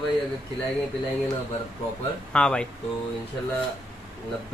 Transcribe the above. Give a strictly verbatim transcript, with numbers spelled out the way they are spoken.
भाई अगर खिलाएंगे पिलाएंगे ना प्रॉपर हाँ भाई, तो इंशाल्लाह नब्बे।